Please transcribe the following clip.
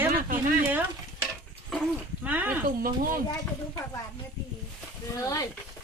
มากินเยอะ มา ไปตุ่มมาห้อง ยายจะดูผักหวานแม่พี เลย